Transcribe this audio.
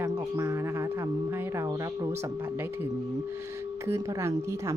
ดังออกมานะคะทำให้เรารับรู้สัมผัสได้ถึง คลื่นพลังที่ทำ